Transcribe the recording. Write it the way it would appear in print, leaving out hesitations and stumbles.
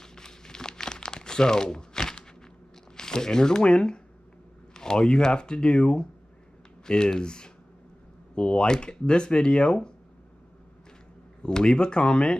So, to enter to win, all you have to do is like this video, leave a comment.